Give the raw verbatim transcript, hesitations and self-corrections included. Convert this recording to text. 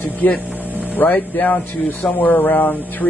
To get right down to somewhere around three.